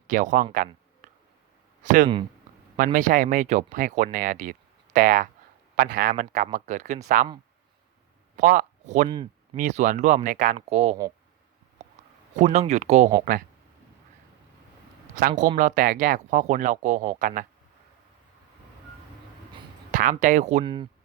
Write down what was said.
เกี่ยวข้องกัน ซึ่งมันไม่ใช่ไม่จบให้คนในอดีต แต่ปัญหามันกลับมาเกิดขึ้นซ้ำ เพราะคนมีส่วนร่วมในการโกหก คุณต้องหยุดโกหกนะ สังคมเราแตกแยกเพราะคนเราโกหกกันนะ ถามใจคุณ